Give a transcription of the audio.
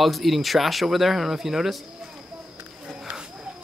Dogs eating trash over there. I don't know if you noticed.